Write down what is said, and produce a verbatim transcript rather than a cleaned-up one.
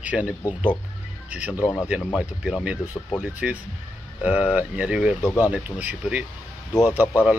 Qeni Bulldog që qëndron atje në majë të piramidës së policisë, njeriu i Erdoganit këtu në Shqipëri, dua ta.